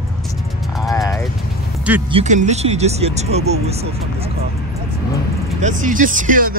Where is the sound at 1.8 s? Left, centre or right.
Centre.